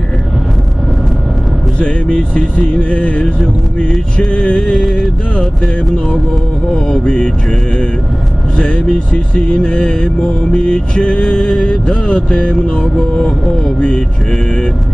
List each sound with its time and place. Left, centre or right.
2.7 s mantra: left
4.5 s mantra: left
5.4 s a sound: centre
7.1 s mantra: left
8.5 s mantra: left
13.1 s speech: centre
13.7 s mantra: left
14.3 s mantra: left